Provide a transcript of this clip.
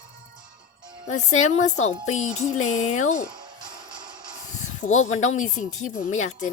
เรา save เมื่อ2 ปีที่แล้ว ผมว่ามันต้องมีสิ่งที่ผมไม่อยากเจอ